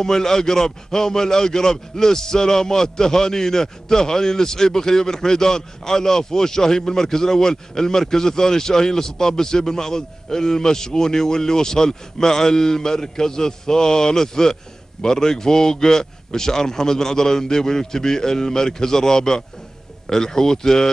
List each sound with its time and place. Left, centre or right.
0.0 s a man's voice: centre